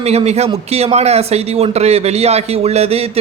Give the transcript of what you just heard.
மிக மிக முக்கியமான செய்தி ஒன்று வெளியாகி உள்ளது.